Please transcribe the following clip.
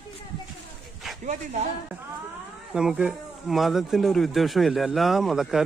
നമുക്ക് മതത്തിന്റെ ഒരു വിദ്വേഷമില്ല. എല്ലാ മതക്കാരും.